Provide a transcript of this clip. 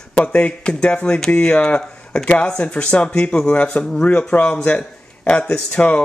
But they can definitely be a godsend for some people who have some real problems at this toe.